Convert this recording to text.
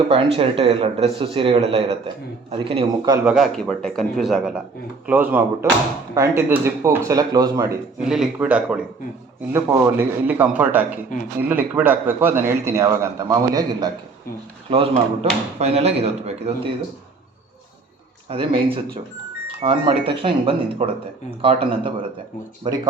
Pant shirt ಎಲ್ಲ, dress, ಸೀರೆಗಳೆಲ್ಲ ಇರುತ್ತೆ. ಅದಕ್ಕೆ ನೀವು ಮುಕ್ಕಾಲು ಭಾಗ ಹಾಕಿ ಬಟ್ಟೆ, ಕನ್ಫ್ಯೂಸ್ ಆಗಲ್ಲ. ಕ್ಲೋಸ್ ಮಾಡಿಬಿಟ್ಟು ಪ್ಯಾಂಟಿದ್ದು ಜಿಪ್ಪು ಹುಕ್ಸ್ ಎಲ್ಲ ಕ್ಲೋಸ್ ಮಾಡಿ. ಇಲ್ಲಿ ಲಿಕ್ವಿಡ್ ಹಾಕೊಳ್ಳಿ. ಇಲ್ಲಿ ಕಂಫರ್ಟ್ ಹಾಕಿ. ಇಲ್ಲೂ ಲಿಕ್ವಿಡ್ ಹಾಕಬೇಕು, ಅದನ್ನು ಹೇಳ್ತೀನಿ ಯಾವಾಗ ಅಂತ. ಮಾಮೂಲಿಯಾಗಿ ಇಲ್ಲಿ ಹಾಕಿ ಕ್ಲೋಸ್ ಮಾಡಿಬಿಟ್ಟು ಫೈನಲಾಗಿ ಇದು ಒತ್ತಬೇಕು. ಇದು ಒತ್ತಿ, ಇದು ಅದೇ main switch. On ಮಾಡಿದ ತಕ್ಷಣ ಹಿಂಗೆ ಬಂದು ನಿಂತ್ಕೊಳ್ಳುತ್ತೆ. ಕಾಟನ್ ಅಂತ ಬರುತ್ತೆ ಬರೀ.